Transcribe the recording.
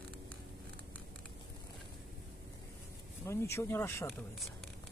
Но ничего не расшатывается.